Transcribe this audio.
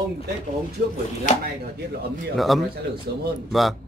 Tết có hôm trước bởi vì năm nay thời tiết nó ấm nhiều, nó ấm, nó sẽ nở sớm hơn. Vâng.